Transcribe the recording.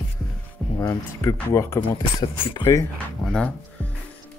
On va un petit peu pouvoir commenter ça de plus près. Voilà.